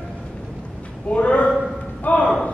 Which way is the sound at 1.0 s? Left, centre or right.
Left.